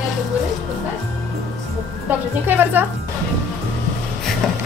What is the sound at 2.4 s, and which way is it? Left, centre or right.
Speech, right.